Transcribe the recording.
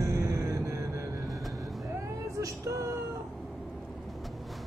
Не, не, не, не, не. Защо?